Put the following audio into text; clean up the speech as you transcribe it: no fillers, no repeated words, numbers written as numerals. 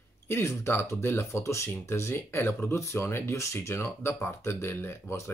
Il risultato della fotosintesi è la produzione di ossigeno da parte delle vostre